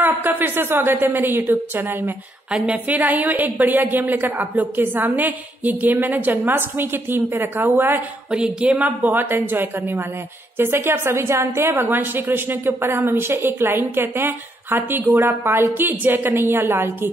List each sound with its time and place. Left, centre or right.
0.0 s a woman's voice: right
2.5 s a woman's voice: centre
8.3 s a woman's voice: centre; by 11.7 s right
11.7 s a woman's voice: right